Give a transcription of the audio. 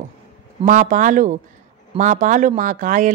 మా పాలు మా కాయలు.